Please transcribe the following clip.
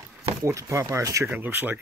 What the Popeyes chicken looks like.